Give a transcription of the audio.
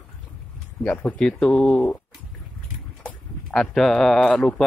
Nggak begitu ada lubang.